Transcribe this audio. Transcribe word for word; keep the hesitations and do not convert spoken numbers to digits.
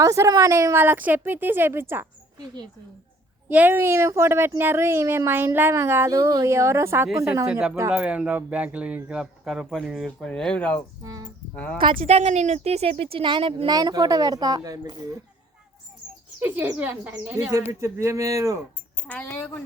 అవసరమా? నేను వాళ్ళకి చెప్పి తీసేపిచ్చా. ఏమి ఈమె ఫోటో పెట్టినారు, ఈమె మా ఇంట్లో ఆమె కాదు, ఎవరో సాక్కుంటున్నామని చెప్తా. డబ్బులు రావు, ఏం రావు, బ్యాంకులు ఇంకా కరువు పని గిరువు పని ఏమి రావు. ఆ, ఖచ్చితంగా నిన్ను తీసేపిచ్చి నాయన నాయన ఫోటో పెడతా. మీకు తీసేపిస్తే బియ్యం వేయరు.